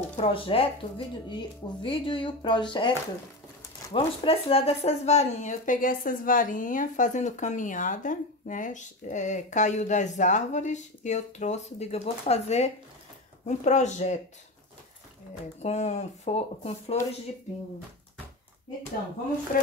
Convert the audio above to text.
Projeto, o vídeo e o projeto. Vamos precisar dessas varinhas. Eu peguei essas varinhas fazendo caminhada, né? Caiu das árvores e eu trouxe, digo, eu vou fazer um projeto com flores de pinho. Então, vamos